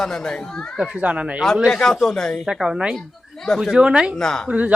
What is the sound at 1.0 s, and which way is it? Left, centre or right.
Speech, right.